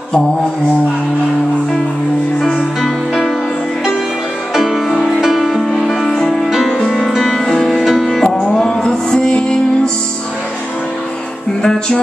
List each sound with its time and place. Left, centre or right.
2.5 s music: centre
4.6 s music: centre
6.5 s music: centre
7.2 s music: centre
7.8 s music: centre
8.1 s music: centre